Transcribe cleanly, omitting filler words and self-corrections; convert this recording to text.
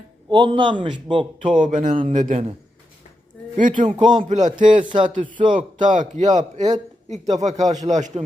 Ondanmış bu TOBN'nin nedeni. Bütün komple tesisatı sök, tak, yap, et. İlk defa karşılaştım.